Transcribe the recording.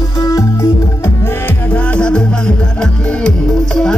Ada satu panggilan lagi.